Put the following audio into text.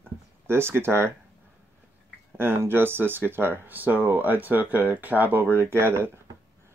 This guitar and just this guitar. So I took a cab over to get it.